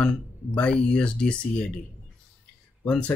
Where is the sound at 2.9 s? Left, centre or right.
Left.